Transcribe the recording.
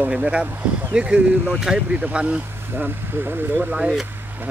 เห็นไหมครับ นี่คือเราใช้ผลิตภัณฑ์นะครับของนิวเฟิร์สไลท์นะ